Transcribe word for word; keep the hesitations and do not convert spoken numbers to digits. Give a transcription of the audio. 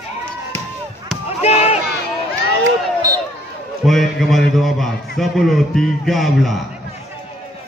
Poin kembali untuk Opak sepuluh tiga belas.